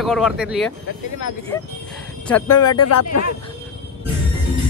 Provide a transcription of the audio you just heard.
और बार तेरे लिए छत पे बैठे साथ में।